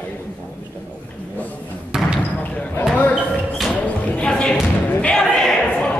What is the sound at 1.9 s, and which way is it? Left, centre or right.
Basketball bounce, centre.